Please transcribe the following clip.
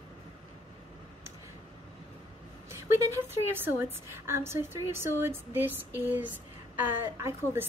We then have Three of Swords. So Three of Swords, this is, I call this